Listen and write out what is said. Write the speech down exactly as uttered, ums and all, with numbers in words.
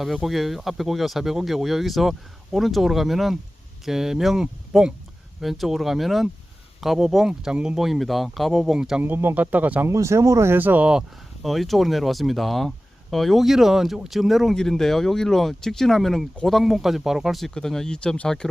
사백고개 앞에 고개가 사백고개고요. 여기서 오른쪽으로 가면은 계명봉, 왼쪽으로 가면은 가보봉, 장군봉입니다. 가보봉, 장군봉 갔다가 장군샘으로 해서 어, 이쪽으로 내려왔습니다. 어, 요 길은 지금 내려온 길인데요. 요 길로 직진하면은 고당봉까지 바로 갈 수 있거든요. 이 점 사 킬로미터.